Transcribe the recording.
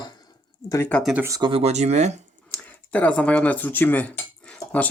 Delikatnie to wszystko wygładzimy. Teraz na majonez wrzucimy nasze